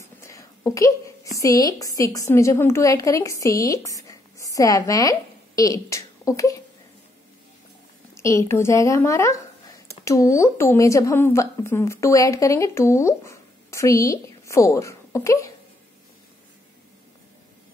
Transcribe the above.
Okay, 6, 6 में जब हम 2 ऐड करेंगे 6 7 8। ओके, 8 हो जाएगा हमारा। 2, 2 में जब हम 2 ऐड करेंगे 2 3 4। ओके।